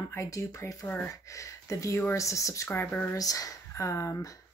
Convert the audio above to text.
I do pray for the viewers, the subscribers.